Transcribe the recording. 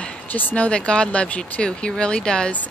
Just know that God loves you too. He really does.